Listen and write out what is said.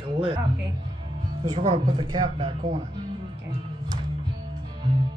A lid. Okay. Because we're going to put the cap back on it. Okay.